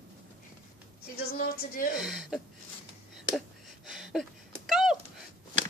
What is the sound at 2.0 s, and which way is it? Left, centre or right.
Speech, centre.